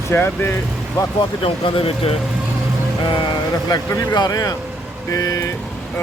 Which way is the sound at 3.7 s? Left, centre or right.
Left.